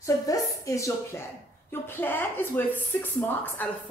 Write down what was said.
So this is your plan. Your plan is worth 6 marks out of